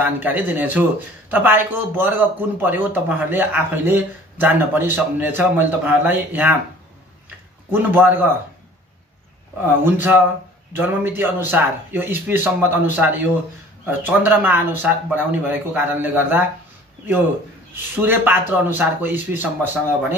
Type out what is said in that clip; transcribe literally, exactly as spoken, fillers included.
जानकारी दिनेछु। तपाईको वर्ग कुन पर्यो तपाईहरुले आफैले जान्न पनि सक्नुहुनेछ। मैले तपाईहरुलाई यहाँ कुन वर्ग हुन्छ जन्ममिति अनुसार, यो इस्वी सम्वत अनुसार, यो चन्द्रमा अनुसार बनाउने भएको कारणले गर्दा यो सूर्य पात्र अनुसारको इस्वी सम्वतसँग भने।